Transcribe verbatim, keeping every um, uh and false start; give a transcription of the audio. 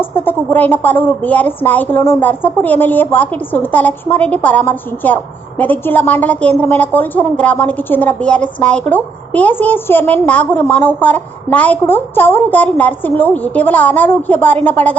అస్వస్థతకు గురైన పలువురు బీఆర్ఎస్ నాయకులను నర్సాపూర్ ఎమ్మెల్యే వాకిటి సునీతా లక్ష్మారెడ్డి పరామర్శించారు. మెదక్ జిల్లా మండల కేంద్రమైన కొల్చారం గ్రామానికి చెందిన బీఆర్ఎస్ నాయకుడు, పీఎస్సీఎస్ చైర్మన్ నాగూరి మనోహర్, నాయకుడు చౌరిగారి నర్సింహులు ఇటీవల అనారోగ్య బారిన పడగా.